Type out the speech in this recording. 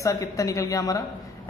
कितना निकल गया हमारा?